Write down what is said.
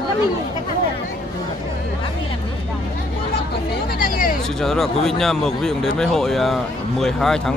Xin chào tất cả quý vị nha, mời quý vị cùng đến với hội 12 tháng.